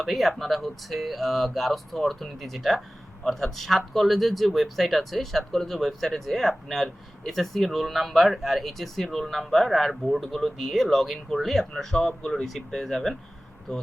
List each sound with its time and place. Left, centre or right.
0.0 s speech: centre